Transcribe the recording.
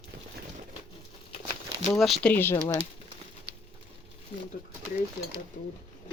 Было ж три желе. Ну так третье это тут.